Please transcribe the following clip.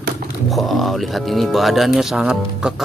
Wow, lihat ini badannya sangat kekar.